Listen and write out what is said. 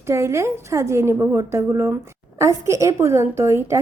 স্টাইলে সাজিয়ে নিব ভর্তাগুলো। আজকে এ পর্যন্তই।